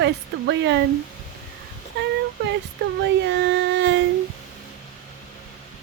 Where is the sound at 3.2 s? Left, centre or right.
Right.